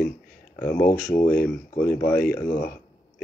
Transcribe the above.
And I'm also going to buy another.